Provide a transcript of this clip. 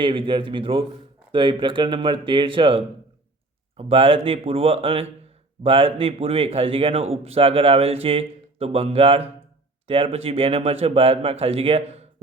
વિદ્યાર્થી મિત્રો, તો એ પ્રકરણ નંબર 13 છે. ભારતની પૂર્વ અને ભારતની પૂર્વે ખાલી જગ્યાનો ઉપસાગર આવેલ છે, તો બંગાળ. ત્યાર પછી 2 નંબર છે, ભારતમાં ખાલી જગ્યા.